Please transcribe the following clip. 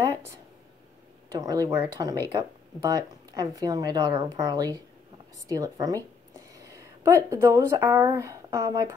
Don't really wear a ton of makeup, but I have a feeling my daughter will probably steal it from me. But those are my